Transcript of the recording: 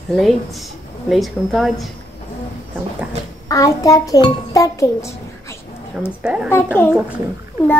Leite? Leite com Toddy? Então tá. Ai, tá quente, tá quente. Ai, vamos esperar então um pouquinho. Não.